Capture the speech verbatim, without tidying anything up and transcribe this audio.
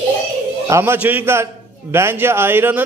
Ama çocuklar bence ayranın